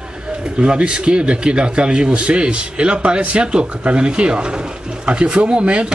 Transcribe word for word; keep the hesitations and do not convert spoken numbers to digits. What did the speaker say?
Do lado esquerdo aqui da tela de vocês, ele aparece sem a touca, tá vendo aqui, ó? Aqui foi o momento.